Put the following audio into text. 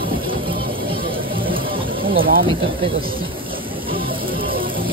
뭔가 마음이 급해졌어.